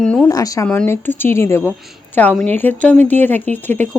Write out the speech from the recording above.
নুন আর সামান্য একটু চিনি দেবো। চাউমিনের ক্ষেত্রেও আমি দিয়ে থাকি, খেতে খুব।